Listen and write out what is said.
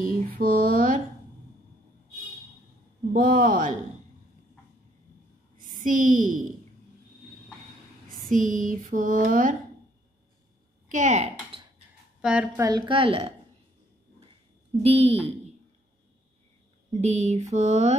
For ball. C. C for cat, purple color. D. D for